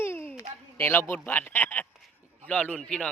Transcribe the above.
ได้รับบทบาท รอลุ้นพี่น้อง